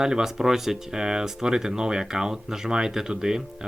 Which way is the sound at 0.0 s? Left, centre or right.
Centre.